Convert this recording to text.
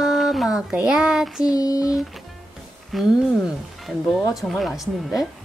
먹어야지. 햄버거가 정말 맛있는데?